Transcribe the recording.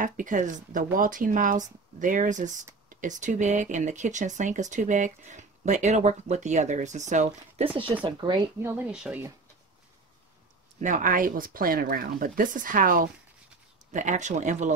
Because the Waltting mouse, theirs is too big and the kitchen sink is too big, but it'll work with the others. And so this is just a great, you know, let me show you. Now I was playing around, but this is how the actual envelope.